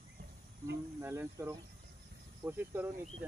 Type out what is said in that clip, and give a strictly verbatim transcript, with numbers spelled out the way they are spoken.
हम्म balance करो, कोशिश करो नीचे।